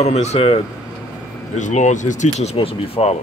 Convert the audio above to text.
Government said his laws, his teaching is supposed to be followed.